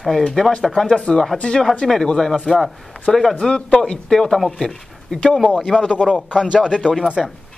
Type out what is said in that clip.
出ました患者数は88名でございますが、それがずっと一定を保っている。今日も今のところ患者は出ておりません。